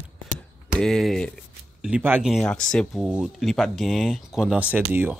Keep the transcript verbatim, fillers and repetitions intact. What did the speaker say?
E li pa gen aksè pou, li pa gen kondansè deyò.